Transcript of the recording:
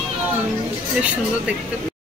বেশ সুন্দর দেখতে।